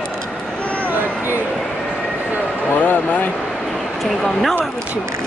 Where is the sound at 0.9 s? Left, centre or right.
Right.